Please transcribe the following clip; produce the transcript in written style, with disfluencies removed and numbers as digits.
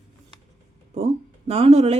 இப்போது 400ல்.